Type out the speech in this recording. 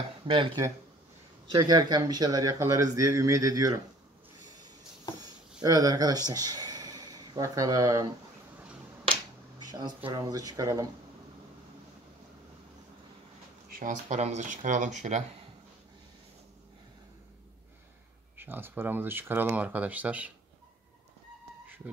Belki çekerken bir şeyler yakalarız diye ümit ediyorum. Evet arkadaşlar. Bakalım. Şans paramızı çıkaralım. Şans paramızı çıkaralım şöyle. Şans paramızı çıkaralım arkadaşlar. Şöyle.